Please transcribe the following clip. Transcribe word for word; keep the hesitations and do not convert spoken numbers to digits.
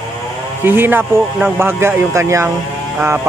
Hihina po ng bahagya yung kanyang uh,